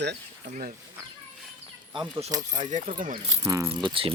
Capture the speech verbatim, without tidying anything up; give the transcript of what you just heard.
আপনার আম তো সব সাইজ একরকম হয় না। হুম, বুঝছি।